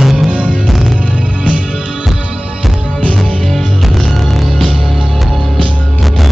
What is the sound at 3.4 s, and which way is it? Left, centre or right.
Music, centre.